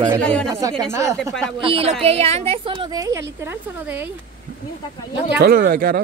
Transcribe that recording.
La Leona sí tiene suerte para volar. Y lo que ella anda es solo de ella, literal, solo de ella. Mira, está caliente. Solo la de cara.